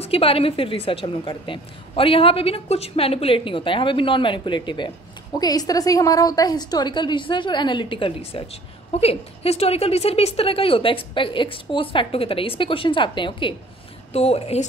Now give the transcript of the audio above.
उसके बारे में फिर रिसर्च हम लोग करते हैं। और यहाँ पे भी ना कुछ मैनिपुलेट नहीं होता, यहाँ पे भी नॉन मैनिपुलेटिव है। ओके, इस तरह से ही हमारा होता है हिस्टोरिकल रिसर्च और analytical research. Okay, historical research भी इस तरह का ही होता है, ex post facto की तरह, इस पे क्वेश्चंस आते हैं। ओके, तो।